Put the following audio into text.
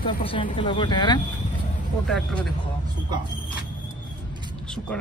70% के लगभग टायर है। और ट्रैक्टर को देखो आप, सूखा।